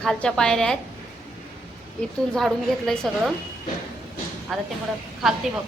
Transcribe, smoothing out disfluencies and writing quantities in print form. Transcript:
खालच्या पायऱ्या आहेत, इथून झाडून घेतलंय सगळं. आता ते मला खालती बघ.